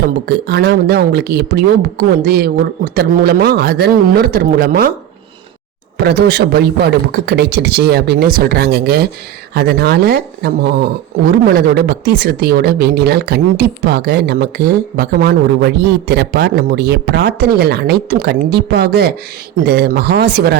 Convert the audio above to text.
Book. ஆனால் வந்து அவங்களுக்கு எப்படியோ புக்கு வந்து ஒருத்தர் மூலமாக, அதன் இன்னொருத்தர் மூலமாக பிரதோஷ வழிபாடு புக்கு கிடைச்சிடுச்சு அப்படின்னு சொல்கிறாங்கங்க. அதனால் நம்ம ஒரு மனதோட பக்தி சிரத்தையோட வேண்டினால் கண்டிப்பாக நமக்கு பகவான் ஒரு வழியை திறப்பார். நம்முடைய பிரார்த்தனைகள் அனைத்தும் கண்டிப்பாக இந்த மகா சிவராத்திரி.